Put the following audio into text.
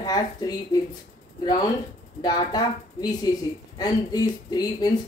Has three pins: ground, data, VCC, and these three pins.